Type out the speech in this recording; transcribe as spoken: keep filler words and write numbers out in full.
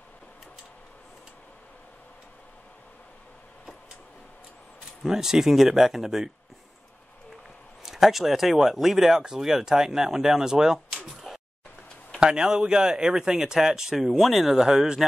All right, see if you can get it back in the boot. Actually, I tell you what, leave it out because we got to tighten that one down as well. All right, now that we got everything attached to one end of the hose, now